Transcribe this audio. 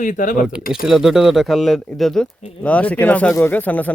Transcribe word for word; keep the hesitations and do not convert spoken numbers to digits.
ಈ ತರ ಬರ್ತದೆ. ಓಕೆ, ಇಷ್ಟೆಲ್ಲ ದೊಡ್ಡ ದೊಡ್ಡ ಕಲ್ಲು ಇದ್ದದ್ದು ಲಾಸ್ಟ್ ಕೆಲಸ ಆಗುವಾಗ ಸಣ್ಣ ಸಣ್ಣ.